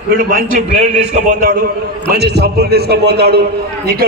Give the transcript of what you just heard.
వీడు మంచి బ్లేడ్ తీసుకుపోతాడు, మంచి సబ్బులు తీసుకుపోతాడు. ఇక్కడ.